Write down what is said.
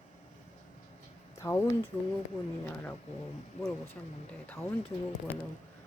다운 증후군이냐라고 물어보셨는데, 다운 증후군은